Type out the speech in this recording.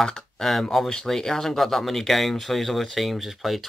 Obviously, he hasn't got that many games for his other teams. He's played